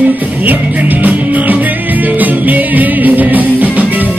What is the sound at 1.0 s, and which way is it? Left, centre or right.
Music, right.